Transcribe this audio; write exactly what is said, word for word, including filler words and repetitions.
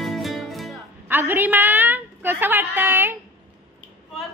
अग्रिमा, कसं वाटतंय?